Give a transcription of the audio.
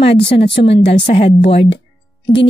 Madison at sumandal sa headboard.